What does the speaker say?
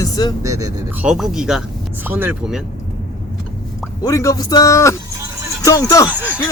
댄스? 네네네. 거북이가 선을 보면 우린 거북선! 통통!